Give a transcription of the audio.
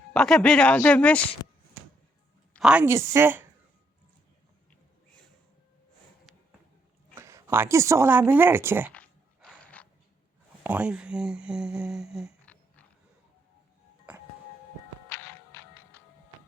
Bakın biri öldürmüş. Hangisi? Hangisi olabilir ki? Oy be.